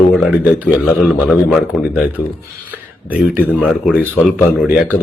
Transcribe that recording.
ಓಡಾಡಿದ್ದಾಯ್ತು, ಎಲ್ಲರಲ್ಲೂ ಮನವಿ ಮಾಡ್ಕೊಂಡಿದ್ದಾಯ್ತು, ದಯವಿಟ್ಟು ಇದನ್ನ ಮಾಡಿಕೊಡಿ, ಸ್ವಲ್ಪ ನೋಡಿ. ಯಾಕಂದ್ರೆ.